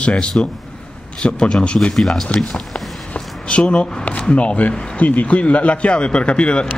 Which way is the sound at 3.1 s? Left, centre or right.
Left.